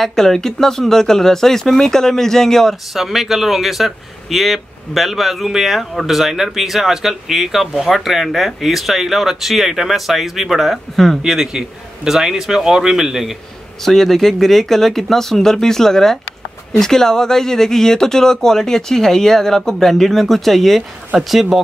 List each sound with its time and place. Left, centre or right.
0.0 s speech: centre
2.9 s speech: centre
11.2 s a man's voice: centre
13.8 s speech: centre